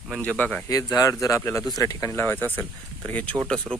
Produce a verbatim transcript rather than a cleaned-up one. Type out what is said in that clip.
म्हणजे बघा, हे झाड जर आपल्याला दुसऱ्या ठिकाणी लावायचं असेल तर हे छोटंसं रोप.